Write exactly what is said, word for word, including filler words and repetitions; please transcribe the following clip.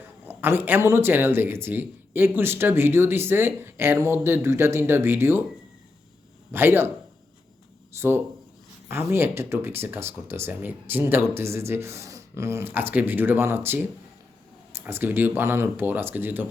আমি এমনও চ্যানেল দেখেছি একুশটা ভিডিও দিছে, এর মধ্যে দুইটা তিনটা video viral. So আমি একটা টপিক্সে কাজ করতেছি, আমি চিন্তা করতেছি যে আজকে ভিডিওটা বানাচ্ছি, আজকে ভিডিও বানানোর পর আজকে যেহেতু।